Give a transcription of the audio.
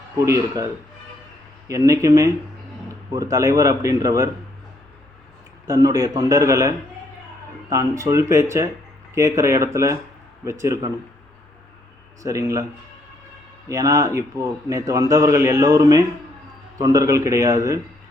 கூடியிருக்காது. என்றைக்குமே ஒரு தலைவர் அப்படின்றவர் தன்னுடைய தொண்டர்களை தான் சொல் பேச்சை கேட்குற இடத்துல வச்சுருக்கணும், சரிங்களா? ஏன்னா இப்போது நேற்று வந்தவர்கள் எல்லோருமே தொண்டர்கள் கிடையாது.